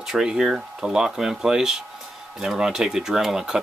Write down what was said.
Right here to lock them in place, and then we're going to take the Dremel and cut.